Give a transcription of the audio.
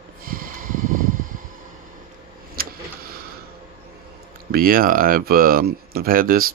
But yeah, I've had this